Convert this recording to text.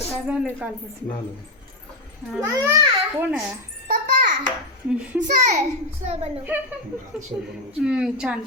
काय झालंय कालपासून? झालं. कोण आहे? पप्पा, सर सर बनव. छान.